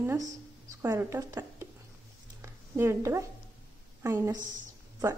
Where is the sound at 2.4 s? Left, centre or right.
Centre.